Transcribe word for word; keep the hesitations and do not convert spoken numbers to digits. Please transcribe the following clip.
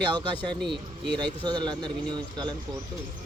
ఈ అవకాశాన్ని ఈ రైతు సోదరులందరూ వినియోగించుకోవాలని కోరుతూ.